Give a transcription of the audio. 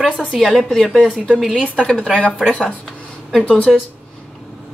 Fresas y ya le pedí el pedacito en mi lista que me traiga fresas. Entonces.